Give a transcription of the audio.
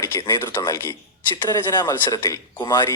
നേതൃത്വം നൽകി. ചിത്രരചനാ മത്സരത്തിൽ കുമാരി.